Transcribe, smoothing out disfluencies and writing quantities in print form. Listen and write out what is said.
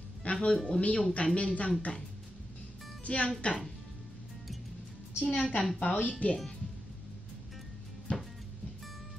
然后我们用擀面杖擀，这样擀，尽量擀薄一点。